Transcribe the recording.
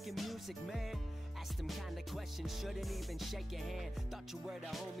Music, man. Ask them kind of questions, shouldn't even shake your hand. Thought you were the homie.